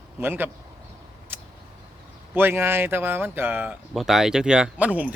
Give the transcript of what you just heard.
เหมือนกับ ป่วยง่ายแต่ว่ามันก็ บ่ตายจักเทื่อ มันหุ่ม